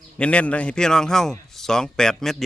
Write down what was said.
เน้นๆให้พี่น้องเฮา28 เม็ด